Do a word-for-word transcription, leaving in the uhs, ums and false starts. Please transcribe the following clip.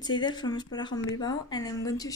Eider from Spora Home Bilbao, and I'm going to